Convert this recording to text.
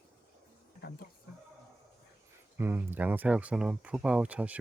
안 들었어. 양사역선은 푸바오 차시.